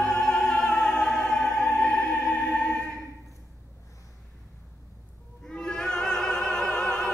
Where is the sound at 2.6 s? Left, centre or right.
Left.